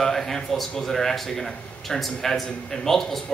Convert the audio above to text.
A handful of schools that are actually going to turn some heads in multiple sports.